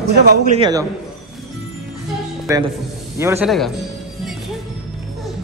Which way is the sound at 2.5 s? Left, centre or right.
Centre.